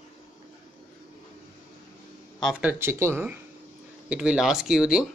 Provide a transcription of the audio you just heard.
After checking, it will ask you the